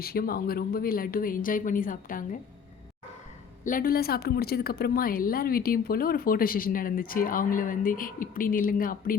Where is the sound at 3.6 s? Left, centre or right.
Left.